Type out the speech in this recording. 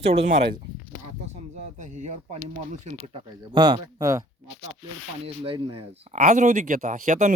तेवढंच मारायचं. आता समजा आता ह्याच्यावर पाणी मारून शेणखत टाकायचं, बरोबर आहे? हा. मग आता आपल्याकडे पाणी लाईन नाही आज. आज राहू दे की आता शेता.